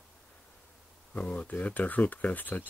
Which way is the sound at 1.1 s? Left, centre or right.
Left.